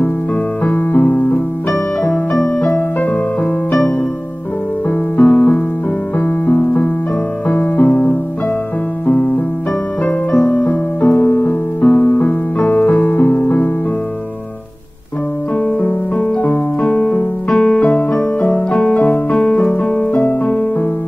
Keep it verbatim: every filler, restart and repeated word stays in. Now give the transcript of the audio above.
(no speech)